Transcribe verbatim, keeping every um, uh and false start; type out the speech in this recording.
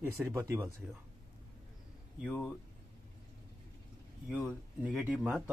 यसरी बत्ती बल्छ। यो यो यो नेगेटिभमा।